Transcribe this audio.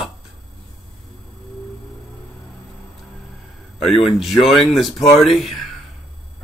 Are you enjoying this party?